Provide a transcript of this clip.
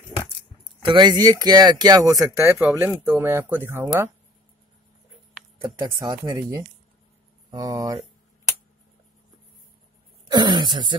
तो गाइस ये क्या क्या हो सकता है प्रॉब्लम, तो मैं आपको दिखाऊंगा, तब तक साथ में रहिए। और सबसे